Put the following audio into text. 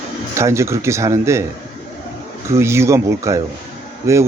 다 이제 그렇게 사는데 그 이유가 뭘까요? 왜?